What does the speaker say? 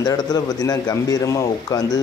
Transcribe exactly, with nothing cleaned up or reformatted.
அந்த இடத்துல பார்த்தீங்கன்னா கம்பீரமாக உட்காந்து.